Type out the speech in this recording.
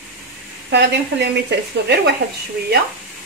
فغادي نخليهم يتعسلوا غير واحد شوية.